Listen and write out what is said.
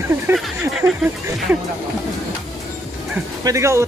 Pwede ka.